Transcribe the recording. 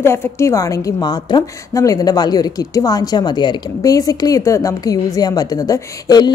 ഇത് എഫക്റ്റീവ് ആണെങ്കിൽ മാത്രം നമ്മൾ ഇതിന്റെ വലിയൊരു കിറ്റ് വാങ്ങിച്ചാൽ മതിയായിരിക്കും. ബേസിക്കലി ഇത് നമുക്ക് യൂസ് ചെയ്യാൻ പറ്റുന്നത് എല്ലാ